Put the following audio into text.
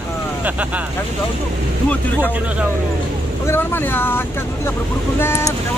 Yang kedua untuk Duo Dinosaurus. Oke teman-teman ya, kita berburu kuliner bersama.